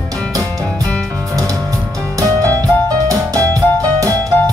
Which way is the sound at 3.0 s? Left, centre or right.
Right.